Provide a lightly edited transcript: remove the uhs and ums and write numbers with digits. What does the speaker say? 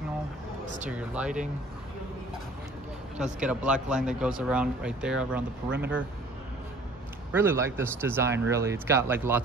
Exterior lighting. Does get a black line that goes around right there around the perimeter. Really like this design, really. It's got like lots